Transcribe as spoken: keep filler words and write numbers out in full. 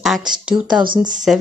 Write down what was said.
Act two thousand seven.